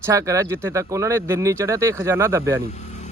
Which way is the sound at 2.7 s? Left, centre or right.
Left.